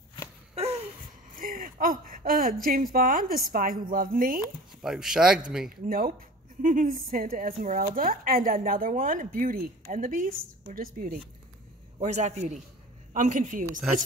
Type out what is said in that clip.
Oh, James Bond, The Spy Who Loved Me. Spy Who Shagged Me. Nope. Santa Esmeralda. And another one, Beauty and the Beast. Or just Beauty. Or is that Beauty? I'm confused. That's